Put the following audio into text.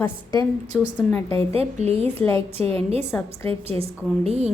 First time చూస్తున్నట్టయితే please like చేయండి, subscribe చేసుకోండి.